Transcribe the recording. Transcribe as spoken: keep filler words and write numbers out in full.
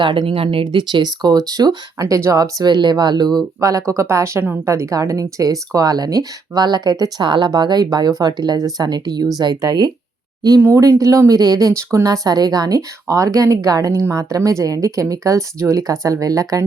Gardening అనేది చేసుకోవచ్చు. అంటే జాబ్స్ వెళ్ళే వాళ్ళు, వాళ్ళకొక ప్యాషన్ ఉంటది గార్డెనింగ్ చేసుకోవాలని. వాళ్ళకైతే చాలా బాగా ఈ బయో ఫర్టిలైజర్స్ అనేటివి యూజ్ అయితాయి. ఈ మూడింటిలో మీరు ఏది ఎంచుకున్నా సరే గానీ ఆర్గానిక్ గార్డెనింగ్ మాత్రమే చేయండి. కెమికల్స్ జోలికి అసలు వెళ్ళకండి.